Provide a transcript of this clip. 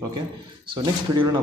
Okay, so next வீடியோவில் நான்.